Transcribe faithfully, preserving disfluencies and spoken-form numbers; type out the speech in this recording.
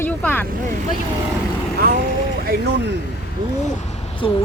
อยู่ป่านเลย ก็อยู่ เอาไอ้นุ่นอู้สู